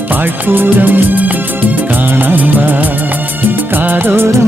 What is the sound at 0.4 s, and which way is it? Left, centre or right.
Music, right.